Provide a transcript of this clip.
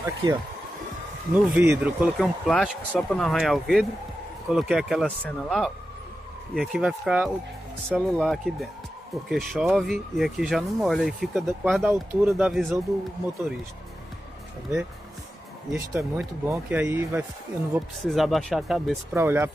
Aqui, ó, no vidro, coloquei um plástico só para não arranhar o vidro. Coloquei aquela cena lá, ó, e aqui vai ficar o celular aqui dentro, porque chove e aqui já não molha e fica quase da altura da visão do motorista. Tá vendo? Isto é muito bom, que aí eu não vou precisar baixar a cabeça para olhar.